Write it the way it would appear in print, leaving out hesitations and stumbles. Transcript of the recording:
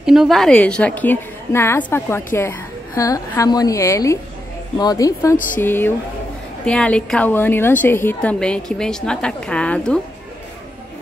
E no varejo, aqui na Aspacon, aqui é Ramonielli, moda infantil. Tem ali Cauane Lingerie também, que vende no atacado.